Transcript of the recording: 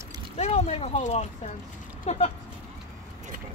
They don't make a whole lot of sense.